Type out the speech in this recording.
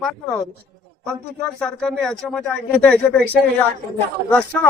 मारणार आहोत. परंतु जर सरकारने याच्यामध्ये ऐकलं तर याच्यापेक्षा या रस्ता.